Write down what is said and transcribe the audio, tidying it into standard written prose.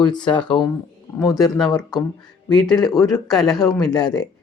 ഉത്സാഹവും മുതിർന്നവർക്കും വീട്ടിൽ ഒരു കലഹവുമില്ലാതെ.